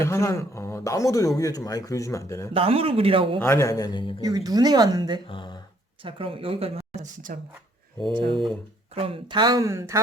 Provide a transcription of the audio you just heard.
하나 나무도 여기에 좀 많이 그려주시면 안 되나요? 나무를 그리라고. 아니. 그냥. 여기 눈에 왔는데. 아. 자, 그럼 여기까지만 하자, 진짜로. 오. 그럼 다음.